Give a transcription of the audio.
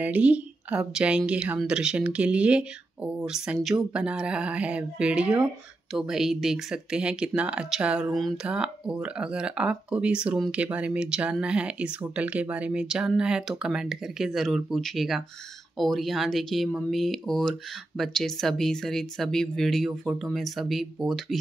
Ready, अब जाएंगे हम दर्शन के लिए और संजोग बना रहा है वीडियो। तो भाई देख सकते हैं कितना अच्छा रूम था। और अगर आपको भी इस रूम के बारे में जानना है, इस होटल के बारे में जानना है तो कमेंट करके ज़रूर पूछिएगा। और यहाँ देखिए मम्मी और बच्चे सभी सहित सभी वीडियो फोटो में सभी बहुत।